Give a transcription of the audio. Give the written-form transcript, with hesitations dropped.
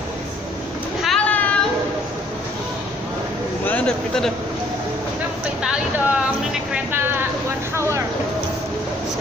Halo. Gimana Dep? Kita Dep? Kita mau ke Itali dong, ini naik kereta 1 hour.